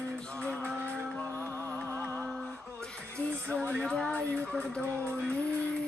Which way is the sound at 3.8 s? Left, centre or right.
Centre.